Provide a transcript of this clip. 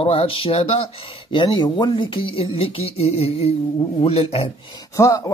هذا الشيء هذا يعني هو اللي كي ولا الآن.